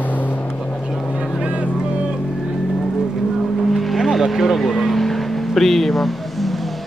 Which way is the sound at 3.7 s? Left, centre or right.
Centre.